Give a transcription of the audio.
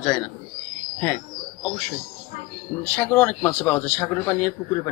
যায় না। হ্যাঁ, অবশ্যই সাগরে অনেক মাছ পাওয়া যায়, সাগরের পানি আর পুকুরের পানি।